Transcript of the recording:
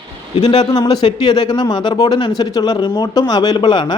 ഇതിന്റെ അകത്ത് നമ്മൾ സെറ്റ് ചെയ്തേക്കുന്ന മദർ ബോർഡിനനുസരിച്ചുള്ള റിമോട്ടും അവൈലബിൾ ആണ്.